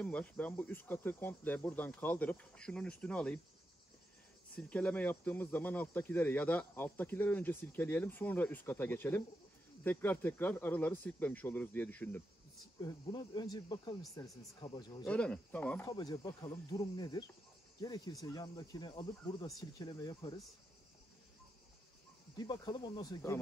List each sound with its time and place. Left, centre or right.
0.0 s speech: centre
4.6 s speech: centre
15.0 s speech: centre
22.4 s speech: centre